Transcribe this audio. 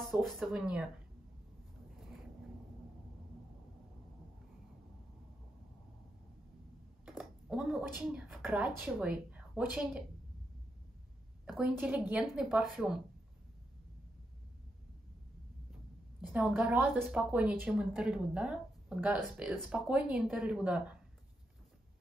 Философствование. Он очень вкрадчивый, очень такой интеллигентный парфюм. Не знаю, он гораздо спокойнее, чем Интерлюд, да? Спокойнее Интерлюда.